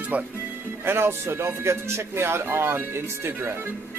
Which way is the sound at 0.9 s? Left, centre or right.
Right.